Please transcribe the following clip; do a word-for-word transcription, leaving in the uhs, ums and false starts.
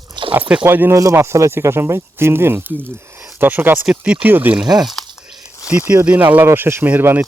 আজকে কয়দিন হইলো মাছ ফেলাইছি কাশেম ভাই? তিন দিন। দর্শক, আজকে তৃতীয় দিন। হ্যাঁ, তৃতীয় দিন আল্লাহর অশেষ মেহেরবানি।